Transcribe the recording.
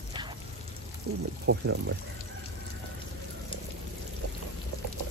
អូមិនផុសច្រើនម៉េច។